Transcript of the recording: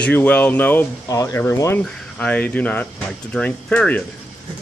As you well know, everyone, I do not like to drink, period.